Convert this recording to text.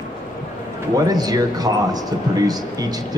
What is your cost to produce each